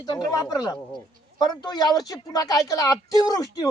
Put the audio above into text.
तंत्र वापरलं, परंतु यावर्षी पुन्हा काय केलं, अतिवृष्टी.